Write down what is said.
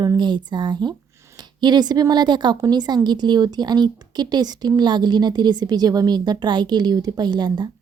घ्यायचं आहे. ही रेसिपी मला त्या काकूंनी सांगितली होती आणि इतकी टेस्टी लागली ना ती रेसिपी जेव्हा मी एकदा ट्राय केली होती पहिल्यांदा.